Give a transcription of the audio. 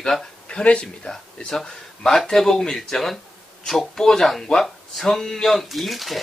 편해집니다. 그래서 마태복음 1장은 족보장과 성령 잉태.